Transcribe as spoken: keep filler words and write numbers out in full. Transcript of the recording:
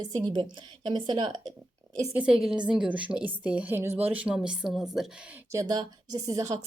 Gibi. Ya mesela eski sevgilinizin görüşme isteği, henüz barışmamışsınızdır. Ya da işte size